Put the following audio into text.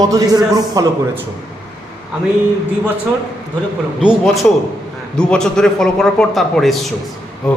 কতদিন ধরে group follow করেছো? আমি 2 বছর ধরে ফলো। 2 বছর? হ্যাঁ। 2 বছর ধরে ফলো করার পর তারপর এসছো।